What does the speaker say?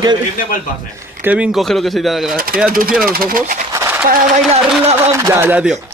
Kevin coge lo que se da la gana. Gea, tú cierra los ojos. Para bailar la bamba. Ya, ya, tío.